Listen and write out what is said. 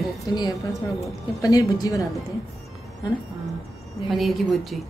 तो नहीं है पर थोड़ा बहुत पनीर भुर्जी बना लेते हैं, है ना? हाँ, पनीर की भुर्जी।